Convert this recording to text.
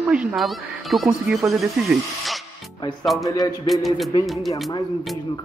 Imaginava que eu conseguia fazer desse jeito. Mas salve, meliante, beleza? Bem-vindo a mais um vídeo no canal.